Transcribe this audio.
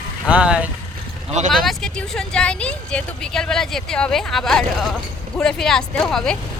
High. মাম আজকে tuition যায়নি, যেহেতু বিকেলবেলা যেতে হবে, আবার ঘুরে ফিরে আসতেও হবে।